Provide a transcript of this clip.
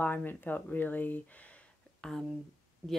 Environment felt really,